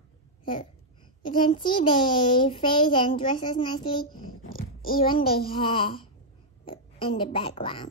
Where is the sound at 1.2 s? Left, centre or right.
Centre.